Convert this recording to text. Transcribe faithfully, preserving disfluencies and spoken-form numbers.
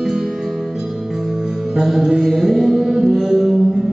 And we're in bloom.